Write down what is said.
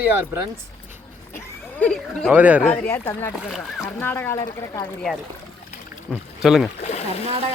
யார் ஃப்ரெண்ட்ஸ்? அவர் யாரு? காவிரியார் தமிழ்நாட்டுக்கு தான். கர்நாடகாவில் இருக்கிற காவிரியாறு. சொல்லுங்க. கர்நாடகா.